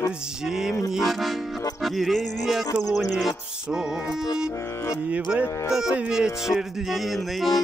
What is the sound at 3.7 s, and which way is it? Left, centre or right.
Music, centre.